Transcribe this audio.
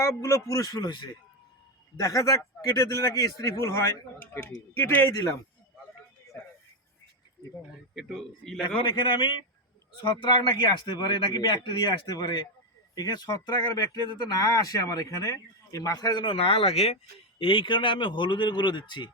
সবগুলো পুরুষ ফুল হয়েছে। দেখা যাক কেটে দিলে নাকি স্ত্রী ফুল হয়। কেটেই দিলাম। একটু এখন এখানে আমি ছত্রাক নাকি আসতে পারে, নাকি ব্যাকটেরিয়া আসতে পারে। এখানে ছত্রাক আর ব্যাকটেরিয়া যাতে না আসে আমার এখানে, এই মাথায় যেন না লাগে, এই কারণে আমি হলুদের গুঁড়ো দিচ্ছি।